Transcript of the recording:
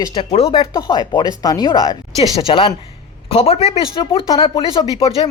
চেষ্টা করেও ব্যর্থ হয়। পরে স্থানীয়রা চেষ্টা চালান। খবর পেয়ে বিষ্ণুপুর থানার পুলিশ ও বিপর্যয়।